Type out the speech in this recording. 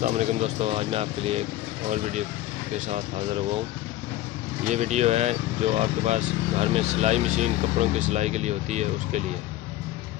अस्सलाम दोस्तों, आज मैं आपके लिए एक और वीडियो के साथ हाज़िर हुआ हूँ। ये वीडियो है जो आपके पास घर में सिलाई मशीन कपड़ों की सिलाई के लिए होती है, उसके लिए।